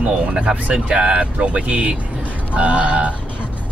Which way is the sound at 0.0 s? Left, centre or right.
Right.